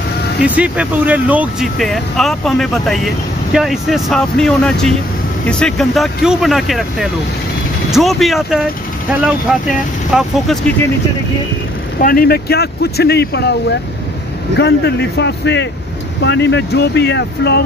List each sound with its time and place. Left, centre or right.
0.4 s speech: centre
12.0 s speech: left